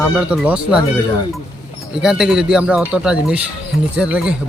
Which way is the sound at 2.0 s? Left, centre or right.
Centre.